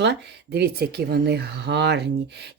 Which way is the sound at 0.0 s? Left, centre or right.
Right.